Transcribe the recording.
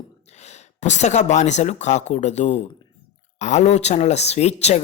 పుస్తక బానిసలు కాకూడదు. ఆలోచనల స్వేచ్ఛ.